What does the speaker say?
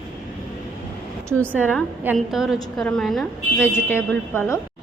చూసారా, ఎంతో రుచికరమైన వెజిటేబుల్ పలావ్.